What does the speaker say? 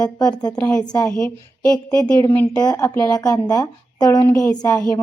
परतत राहायचं आहे. 1 ते 1.5 मिनटं आपल्याला कांदा तळून घ्यायचा आहे.